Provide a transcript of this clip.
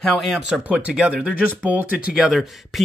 how amps are put together. They're just bolted together.